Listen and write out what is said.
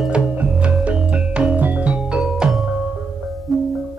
(no speech)